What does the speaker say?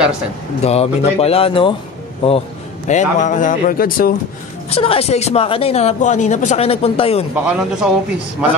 Dami na pala, no? Oh. Ayan, mga kasapper. So, saan na kaya si Ex Machina? Hinanap ko kanina pa sa kanya nagpunta yun. Baka nandun sa office.